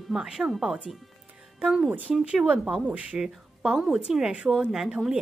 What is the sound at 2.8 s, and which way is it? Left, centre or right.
Speech, right.